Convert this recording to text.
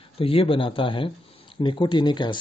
तो ये बनाता है निकोटिनिक।